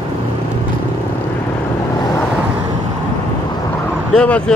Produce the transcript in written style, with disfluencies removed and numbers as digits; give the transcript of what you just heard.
Dia masih.